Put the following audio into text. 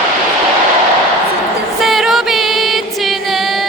새로 비치는.